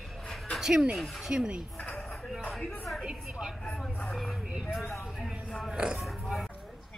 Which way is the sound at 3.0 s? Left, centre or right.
Centre.